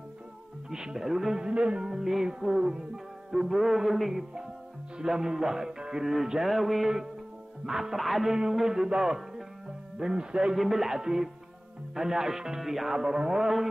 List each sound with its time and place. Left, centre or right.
0.7 s music: centre
1.5 s music: right
1.9 s music: centre